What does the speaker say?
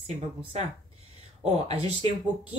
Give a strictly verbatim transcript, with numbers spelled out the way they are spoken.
Sem bagunçar. Ó, a gente tem um pouquinho.